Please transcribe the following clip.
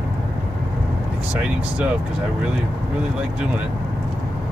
Exciting stuff, because I really, really like doing it.